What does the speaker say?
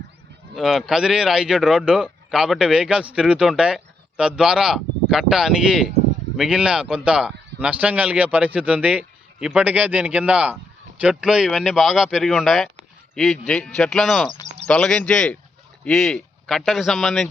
Kadiri Rayachoti road కాబట్టి vehicles తిరుగుతుంటాయి. తద్వారా కట్ట అణిగి మిగిలిన కొంత నష్టం కలిగే పరిస్థితి ఉంది. ఇప్పటికే దీని కింద చెట్లు ఇవన్నీ బాగా పెరిగి ఉన్నాయి. ఈ చెట్లను తొలగించి ఈ కట్టకు సంబంధించి.